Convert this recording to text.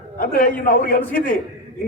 ಅಂದ್ರೆ ಇನ್ನು ಅವ್ರಿಗೆ ಅನ್ಸಿದೆ.